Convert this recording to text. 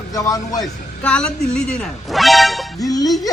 જવાનું હોય છે. કાલ જ દિલ્હી જઈને આવ્યો. દિલ્હી.